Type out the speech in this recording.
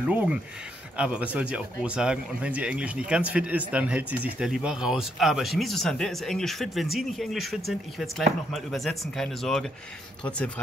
Logen. Aber was soll sie auch groß sagen? Und wenn sie Englisch nicht ganz fit ist, dann hält sie sich da lieber raus. Aber Shimizu-san, der ist Englisch fit. Wenn Sie nicht Englisch fit sind, ich werde es gleich nochmal übersetzen, keine Sorge. Trotzdem.